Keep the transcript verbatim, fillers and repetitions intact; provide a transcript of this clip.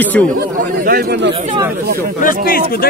Розписку дай.